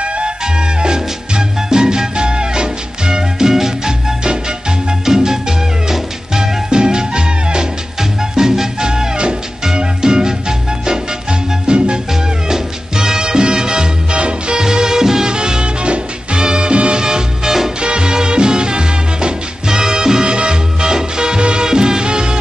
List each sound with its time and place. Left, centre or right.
0.0 s music: right; by 3.9 s centre
4.2 s music: right
5.0 s music: centre
6.7 s music: right
11.6 s music: right
12.1 s music: centre
14.1 s music: right
14.6 s music: right
17.0 s music: centre
17.7 s music: right
19.7 s music: centre